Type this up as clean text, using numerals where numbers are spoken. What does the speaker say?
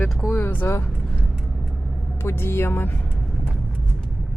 Слідкую за подіями.